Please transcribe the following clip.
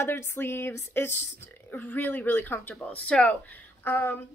Gathered sleeves. It's just really, really comfortable. So